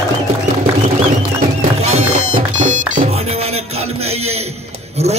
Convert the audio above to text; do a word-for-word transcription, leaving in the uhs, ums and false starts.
आने वाले कल में ये।